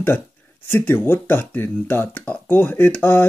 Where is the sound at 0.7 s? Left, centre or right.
Left.